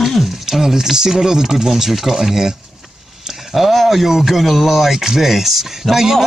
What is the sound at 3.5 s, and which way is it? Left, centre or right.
Speech, centre.